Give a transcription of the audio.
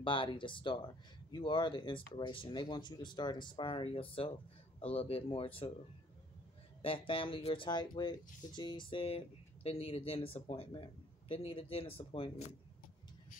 Body the star. You are the inspiration. They want you to start inspiring yourself a little bit more too. That family you're tight with, the G said, they need a dentist appointment. They need a dentist appointment.